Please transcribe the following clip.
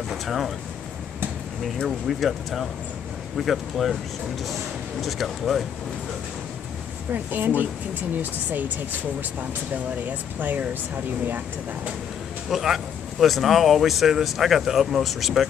The talent. I mean, here we've got the talent. We've got the players. We just got to play. Brent, Andy continues to say he takes full responsibility. As players, how do you react to that? Well, listen, I'll always say this. I got the utmost respect.